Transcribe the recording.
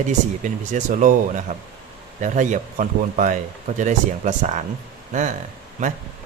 ที่ 4 เป็น preset solo นะครับ แล้วถ้าเหยียบ control ไปก็จะได้เสียงประสานนะไหม